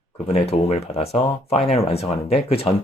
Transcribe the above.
그분의 도움을 받아서 final 완성하는데 그 전.